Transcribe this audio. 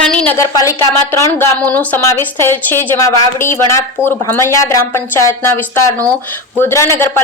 નગરપાલિકામાં ત્રણ ગામોનો સમાવેશ થયેલ છે, જેમાં વાવડી, વણાકપુર, ભામૈયા ગ્રામ પંચાયતના વિસ્તારનો ગોધરા.